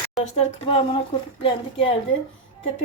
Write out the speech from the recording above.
Arkadaşlar kıvamına köpüklendi geldi. Tepe.